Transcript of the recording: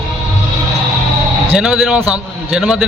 జన్మదిన.